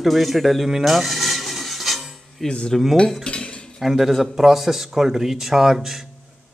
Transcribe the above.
Activated alumina is removed, and there is a process called recharge.